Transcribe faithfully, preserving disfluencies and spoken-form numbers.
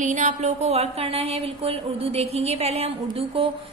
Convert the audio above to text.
Clean आप लोगों को वर्क करना है बिल्कुल। उर्दू देखेंगे पहले हम उर्दू को।